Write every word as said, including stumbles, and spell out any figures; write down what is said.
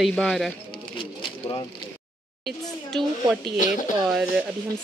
सही बाहर है। It's two forty eight और अभी हम।